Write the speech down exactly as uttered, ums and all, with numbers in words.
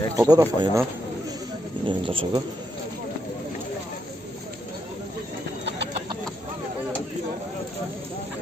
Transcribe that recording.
Pogoda fajna. Nie wiem dlaczego.